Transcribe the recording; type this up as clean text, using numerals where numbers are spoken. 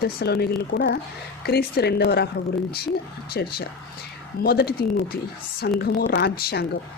తెస్సలోనికలు కూడా క్రీస్తు రెండవ రాకడ గురించి చర్చ. మొదటి తిమోతి సంఘము రాజ్యాంగం.